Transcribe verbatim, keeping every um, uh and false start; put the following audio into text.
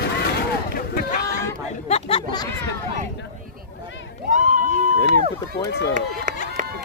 They didn't even put the points up.